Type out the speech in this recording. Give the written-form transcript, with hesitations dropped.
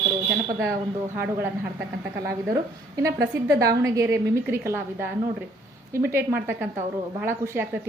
ಜನಪದ ಒಂದು ಹಾಡುಗಳನ್ನು ಹಾಡ್ತಕ್ಕಂಥ ಕಲಾವಿದರು. ಇನ್ನು ಪ್ರಸಿದ್ಧ ದಾವಣಗೆರೆ ಮಿಮಿಕ್ರಿ ಕಲಾವಿದ ನೋಡ್ರಿ, ಇಮಿಟೇಟ್ ಮಾಡ್ತಕ್ಕಂಥವ್ರು, ಬಹಳ ಖುಷಿ ಆಗ್ತೈತಿ.